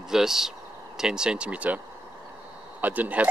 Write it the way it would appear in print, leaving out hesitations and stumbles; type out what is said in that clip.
This 10 centimeter, I didn't have.